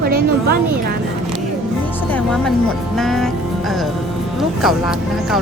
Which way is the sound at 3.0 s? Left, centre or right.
Centre.